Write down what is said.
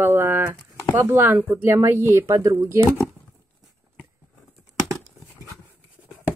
По бланку для моей подруги.